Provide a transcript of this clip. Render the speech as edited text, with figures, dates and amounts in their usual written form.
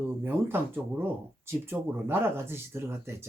매운탕 쪽으로 집 쪽으로 날아가듯이 들어갔다 했잖아요.